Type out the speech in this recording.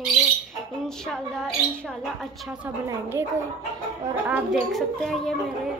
इंशाल्लाह इंशाल्लाह अच्छा सा बनाएंगे कोई। और आप देख सकते हैं ये मेरे।